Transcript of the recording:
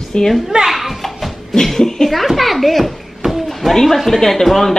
See him? It's not that big. But you must be looking at the wrong